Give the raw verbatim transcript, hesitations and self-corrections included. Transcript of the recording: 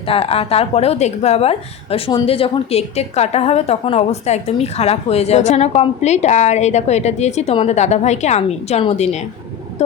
তারপরেও দেখবে আবার সন্ধে যখন কেক টেক কাটা হবে তখন অবস্থা একদমই খারাপ হয়ে যাবে। গোছানো কমপ্লিট। আর এই দেখো এটা দিয়েছি তোমাদের দাদাভাইকে আমি জন্মদিনে। তো।